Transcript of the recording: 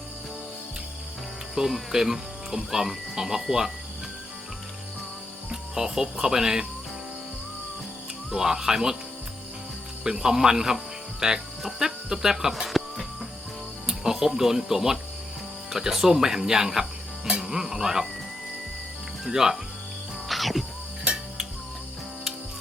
ส้มเค็มกลมกล่อมหอมข้าวคั่ว พอครบเข้าไปใน ตั๋วไข่มด เป๋นความมันครับ แตกต๊อบแต๊บต๊อบแต๊บครับ พอคบโดนตั๋วมด ก็จะส้มไปแหมอย่างครับ อร่อยครับ สุดยอด